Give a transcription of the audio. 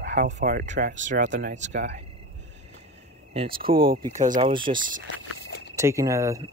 How far it tracks throughout the night sky. And it's cool because I was just taking a